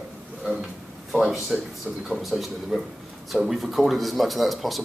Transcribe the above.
5/6 of the conversation in the room. So we've recorded as much of that as possible.